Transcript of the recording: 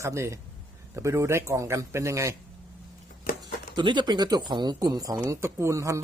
ครับนี่เดี๋ยวไปดูในกล่องกันเป็นยังไง ตัวนี้จะเป็นกระจกของกลุ่มของตระกูล Honda.